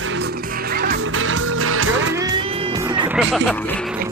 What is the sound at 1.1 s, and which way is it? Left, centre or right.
Music, right.